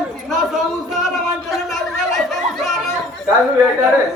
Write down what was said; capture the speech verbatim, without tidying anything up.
నా సంసారం అంటే నాకు గల సంసారం. కానీ నువ్వు ఏంటంటే?